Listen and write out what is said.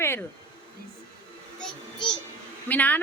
పేరు? మీ నాన్న.